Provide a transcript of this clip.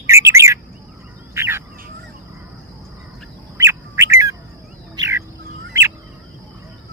(no speech)